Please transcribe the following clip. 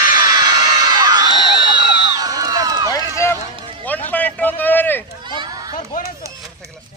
Sir bonus.